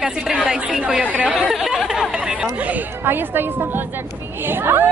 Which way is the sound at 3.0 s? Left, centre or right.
Right.